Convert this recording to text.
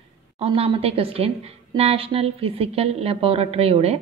ഒന്നാമത്തെ question, national physical ലബോറട്ടറിയുടെ